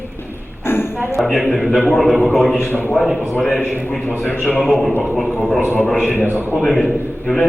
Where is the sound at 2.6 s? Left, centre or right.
Left.